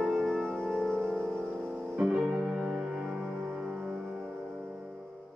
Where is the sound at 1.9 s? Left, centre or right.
Centre.